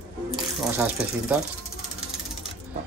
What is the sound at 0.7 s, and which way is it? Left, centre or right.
Speech, centre.